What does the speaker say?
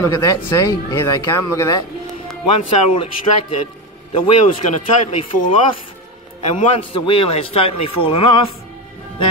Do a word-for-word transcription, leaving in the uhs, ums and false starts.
Look at that, see? Here they come, look at that. Once they're all extracted, the wheel's gonna totally fall off, and once the wheel has totally fallen off,